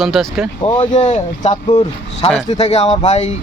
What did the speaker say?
তো আজকে ওই যে চাঁদপুর শাহরাস্তি থেকে আমার ভাই।